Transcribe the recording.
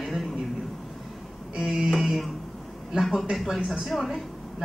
Del individuo. Las contextualizaciones.